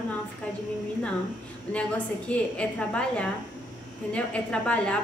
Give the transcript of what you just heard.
Não ficar de mimimi, não. O negócio aqui é trabalhar, entendeu? É trabalhar.